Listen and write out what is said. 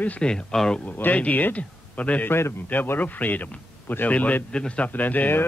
Seriously? Or they did. Were they afraid of them? They were afraid of them. But still they didn't stop the dancing?